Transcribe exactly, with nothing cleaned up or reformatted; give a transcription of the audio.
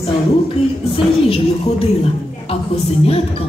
За луки за їжею ходила, а козеняткам.